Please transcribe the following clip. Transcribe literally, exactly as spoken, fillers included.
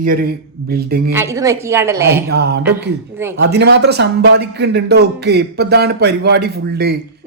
ഒരു ബിൽഡിങ്. ആ, ഇത് നെക്കിക്കാണ്ടല്ലേ? ആ, അതൊക്കെ അതിന് മാത്രം സമ്പാദിക്കുന്നുണ്ടോ? ഒക്കെ ഇപ്പൊ ഇതാണ് പരിപാടി ഫുള്ള്.